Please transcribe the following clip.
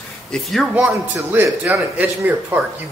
If you're wanting to live down in Edgemere Park, you